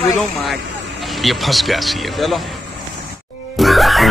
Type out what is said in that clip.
ये फंस गया सीएम। चलो।